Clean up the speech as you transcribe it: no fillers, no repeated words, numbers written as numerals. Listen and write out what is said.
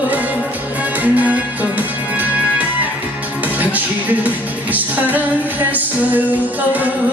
나도 당신을 사랑했어요.